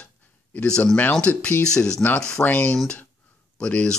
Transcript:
It is a mounted piece. It is not framed, but it is